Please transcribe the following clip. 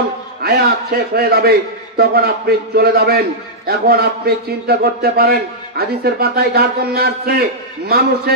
আয়াত শেষ হয়ে যাবে তখন আপনি চলে যাবেন। এখন আপনি চিন্তা করতে পারেন, হাদিসের পাতায় যার জন্য আসছে মানুষের।